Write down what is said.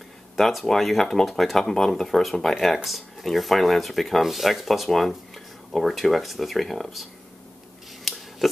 That's why you have to multiply top and bottom of the first one by x, and your final answer becomes x plus 1 over 2x to the 3 halves. This